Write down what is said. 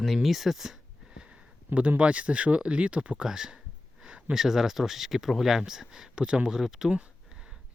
Місяць. Будемо бачити, що літо покаже. Ми ще зараз трошечки прогуляємося по цьому хребту.